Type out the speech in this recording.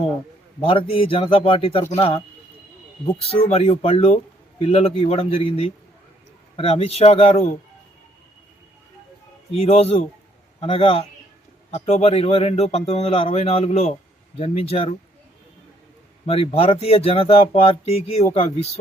Bharatiya Janata party తరఫున books మరియు పళ్ళు పిల్లలకు ఇవ్వడం జరిగింది. మరి అమిత్ షా గారు ఈరోజు అనగా అక్టోబర్ 22, 1964లో జన్మించారు. మరి భారతీయ జనతా పార్టీకి ఒక విశ్వ